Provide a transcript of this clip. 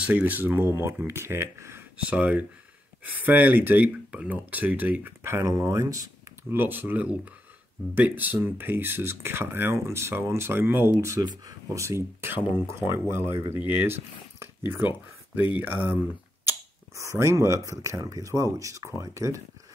See, this is a more modern kit, so fairly deep but not too deep panel lines, lots of little bits and pieces cut out and so on. So molds have obviously come on quite well over the years. You've got the framework for the canopy as well, which is quite good.